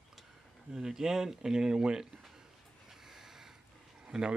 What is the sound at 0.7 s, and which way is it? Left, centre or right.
Speech, centre.